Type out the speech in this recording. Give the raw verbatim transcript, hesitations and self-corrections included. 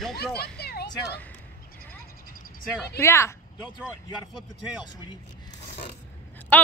Don't throw it. Sarah. Sarah. Yeah. Don't throw it. You gotta flip the tail, sweetie. Oh.